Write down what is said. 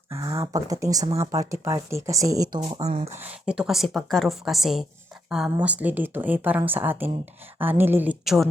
Pagdating sa mga party-party kasi ito kasi pagka-roof kasi, mostly dito eh parang sa atin nililitsyon.